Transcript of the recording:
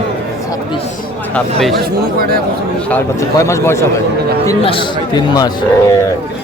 26। 26। ষাঁড় বাচ্চা, কয় মাস বয়স হবে? 3 মাস। 3 মাস।